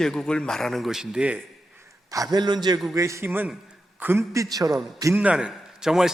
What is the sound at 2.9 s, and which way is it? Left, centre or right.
Speech, right.